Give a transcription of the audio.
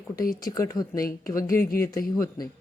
कुठेही चिकट होत नाही किंवा गिळगिळीतही होत नाही.